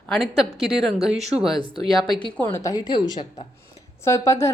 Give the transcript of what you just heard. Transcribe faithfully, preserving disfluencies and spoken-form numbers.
आणि तपकिरी रंगही शुभ असतो. यापैकी कोणताही ठेवू शकता. स्वयंपाकघरात.